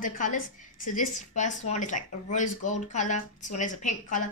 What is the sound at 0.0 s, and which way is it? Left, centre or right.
Speech, left.